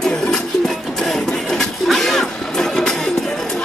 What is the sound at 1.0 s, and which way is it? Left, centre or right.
Music, centre.